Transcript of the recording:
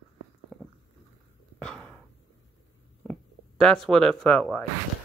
That's what it felt like.